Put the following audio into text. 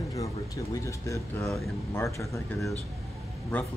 Over it too. We just did in March, I think it is, roughly.